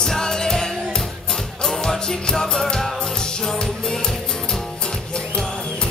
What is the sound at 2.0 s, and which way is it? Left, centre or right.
Music, left.